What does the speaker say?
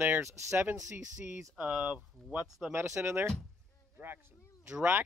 There's 7 cc's of what's the medicine in there? Draxxin.